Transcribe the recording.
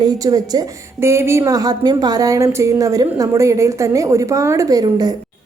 തെളിയിച്ചു വെച്ച് ദേവീ മാഹാത്മ്യം പാരായണം ചെയ്യുന്നവരും നമ്മുടെ ഇടയിൽ തന്നെ ഒരുപാട് പേരുണ്ട്.